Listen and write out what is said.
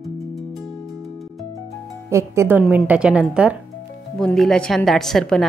1 ते 2 मिनिटाच्या नंतर बुंदीला छान दाटसरपणा.